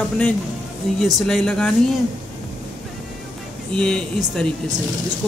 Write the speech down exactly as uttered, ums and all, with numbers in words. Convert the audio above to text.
आपने ये सिलाई लगानी है, ये इस तरीके से इसको।